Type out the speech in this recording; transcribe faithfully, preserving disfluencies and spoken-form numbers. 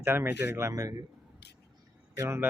மேய்ச்சல் எல்லாமே இருக்குது. என்னோட.